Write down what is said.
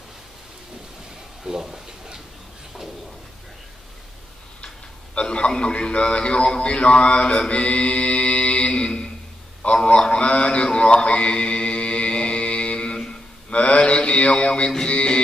Elhamdülillahi Rabbil alemin. Errahmanirrahim. Maliki yevmiddin.